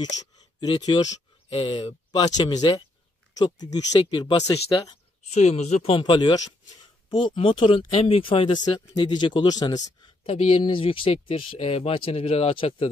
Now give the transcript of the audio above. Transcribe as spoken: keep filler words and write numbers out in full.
Güç üretiyor. E, bahçemize çok yüksek bir basınçta suyumuzu pompalıyor. Bu motorun en büyük faydası ne diyecek olursanız, tabi yeriniz yüksektir, e, bahçeniz biraz alçaktadır.